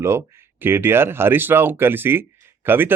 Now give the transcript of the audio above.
కేటీఆర్, హరీష్ రావు కలిసి కవిత.